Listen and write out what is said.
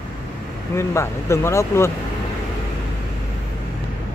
Nguyên bản đến từng con ốc luôn.